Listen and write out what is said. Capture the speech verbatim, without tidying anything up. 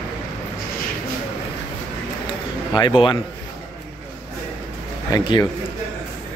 Hi Bhuvan, thank you.